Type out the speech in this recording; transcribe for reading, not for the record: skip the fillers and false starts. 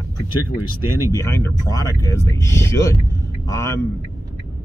Particularly standing behind their product as they should. I'm